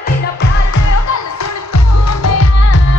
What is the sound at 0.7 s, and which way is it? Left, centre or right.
Music, left.